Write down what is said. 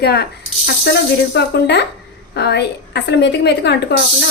అస్సలు విరిగిపోకుండా, అసలు మెతుకు మెతుకు అంటుకోకుండా.